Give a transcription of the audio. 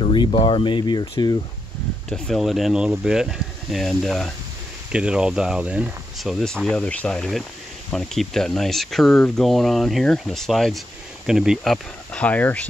Rebar maybe or two to fill it in a little bit and get it all dialed in. So this is the other side of it. I want to keep that nice curve going on here. The slide's going to be up higher.